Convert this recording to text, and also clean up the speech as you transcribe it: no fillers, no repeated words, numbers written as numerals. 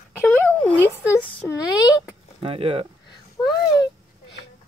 Can we release the snake? Not yet. Why?